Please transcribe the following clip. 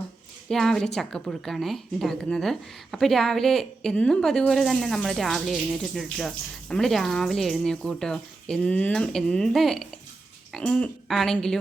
രാവിലെ ചക്കപ്പുഴുക്കാണ് ഉണ്ടാക്കുന്നത്. അപ്പോൾ രാവിലെ എന്നും പതിപോലെ തന്നെ നമ്മൾ രാവിലെ എഴുന്നേറ്റിട്ടുണ്ട് കേട്ടോ. നമ്മൾ രാവിലെ എഴുന്നേൽക്കും കേട്ടോ. എന്നും എന്ത് ആണെങ്കിലും.